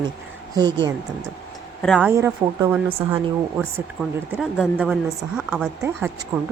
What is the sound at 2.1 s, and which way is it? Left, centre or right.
A woman's voice, centre.